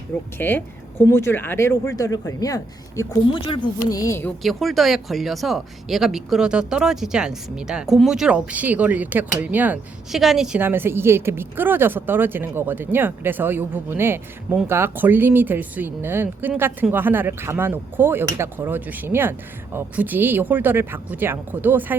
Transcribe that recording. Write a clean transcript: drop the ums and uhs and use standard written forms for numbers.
이렇게 고무줄 아래로 홀더를 걸면 이 고무줄 부분이 여기 홀더에 걸려서 얘가 미끄러져 떨어지지 않습니다. 고무줄 없이 이거를 이렇게 걸면 시간이 지나면서 이게 이렇게 미끄러져서 떨어지는 거거든요. 그래서 이 부분에 뭔가 걸림이 될 수 있는 끈 같은 거 하나를 감아 놓고 여기다 걸어 주시면 굳이 이 홀더를 바꾸지 않고도.